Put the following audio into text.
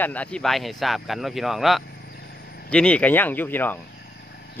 อธิบายให้ทราบกันเนาะพี่น้องเนาะ จีนี่ก็ยังอยู่พี่น้อง